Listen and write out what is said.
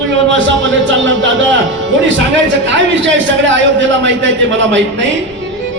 तुम्ही वनवासामध्ये चाललात दादा? कोणी सांगायचं काय विषय सगळ्या अयोध्येला माहित आहे, ते मला माहित नाही.